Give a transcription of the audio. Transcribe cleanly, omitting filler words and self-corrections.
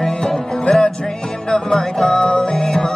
That I dreamed of my Colleen.